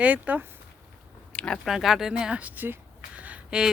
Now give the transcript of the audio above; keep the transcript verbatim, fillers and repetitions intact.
এই তো আপনার গার্ডেনে আসছি। এই।